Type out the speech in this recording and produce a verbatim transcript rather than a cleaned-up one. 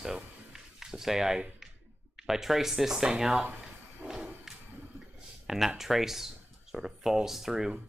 So, so say I, if I trace this thing out, and that trace sort of falls through.